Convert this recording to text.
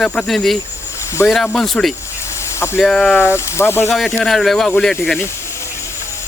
प्रतिनिधी बैराम बनसुडे आपल्या बाबळगाव या ठिकाणी आलेलो आहे, वाघोली या ठिकाणी.